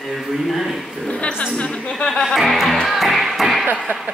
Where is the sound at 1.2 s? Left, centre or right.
Left.